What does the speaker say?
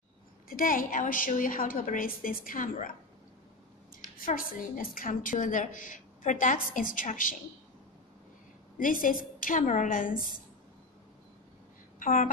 Today, I will show you how to operate this camera. Firstly, let's come to the product's instruction. This is camera lens, power.